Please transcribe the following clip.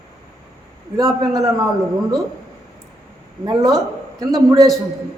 ఇడాపింగళ నాళ్ళు 2, మెడలో కింద ముడేసి ఉంటుంది.